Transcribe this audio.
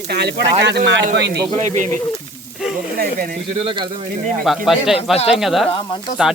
కాలిపోవడం కాదు, మాడిపోయింది. బొగ్గులు అయిపోయింది. ఫస్ట్ టైం కదా.